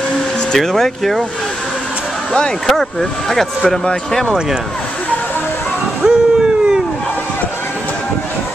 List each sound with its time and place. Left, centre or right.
0.6 s speech: centre
2.6 s speech: centre
6.0 s dog: right